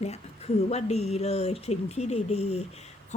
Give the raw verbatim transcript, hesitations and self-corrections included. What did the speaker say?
เนี่ยคือว่าดีเลยสิ่งที่ดีๆ